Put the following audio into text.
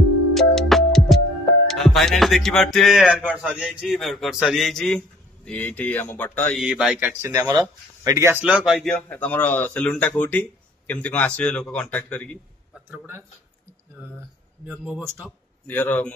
Finally ଦେଖିପାରୁଥିବେ, hair cut ସରିଯାଇଛି, hair cut ସରିଯାଇଛି। ଏଇଠି ଆମ ବଟ ଇଏ ବାଇକ୍ କାଟିଛନ୍ତି ଆମର। ଭାଇ, ଟିକେ ଆସିଲ, କହିଦିଅ ତମର ସେଲୁନ ଟା କୋଉଠି, କେମିତି କଣ ଆସିବେ ଲୋକ କଣ୍ଟାକ୍ଟ କରିକି। ପାତ୍ରପଡ଼ା, ନିୟର ମୋ bus stop. Near.